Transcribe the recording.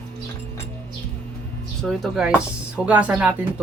So ito guys, hugasan natin to.